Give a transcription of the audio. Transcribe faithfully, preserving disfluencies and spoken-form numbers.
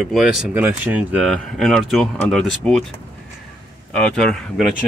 Place, I'm gonna change the inner two under this boot. Outer, I'm gonna change.